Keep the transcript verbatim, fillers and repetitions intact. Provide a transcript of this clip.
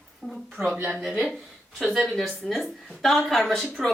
Bu problemleri çözebilirsiniz. Daha karmaşık problemler.